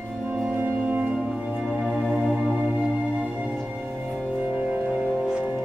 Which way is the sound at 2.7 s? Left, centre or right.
Right.